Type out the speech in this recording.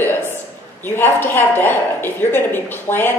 This, you have to have data. If you're going to be planning.